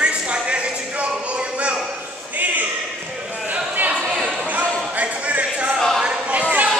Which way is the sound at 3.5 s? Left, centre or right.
Right.